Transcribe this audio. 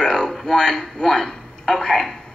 1 1. Okay.